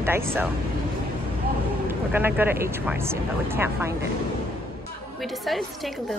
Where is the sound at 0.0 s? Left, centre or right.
Centre.